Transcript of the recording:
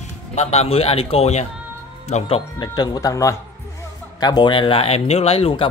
Bát 30 Anico nha, đồng trục đặc trưng của Tannoy. Cả bộ này là em nếu lấy luôn cả.